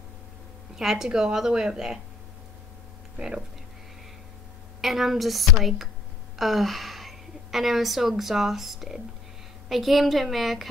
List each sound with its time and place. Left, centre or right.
0.7 s a woman's voice: centre
3.2 s a woman's voice: centre
4.8 s a woman's voice: centre